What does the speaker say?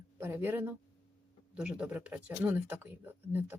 Перевірено, дуже добре працює. Ну, не в такій.